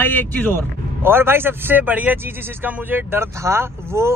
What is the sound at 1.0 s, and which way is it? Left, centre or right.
Speech, centre.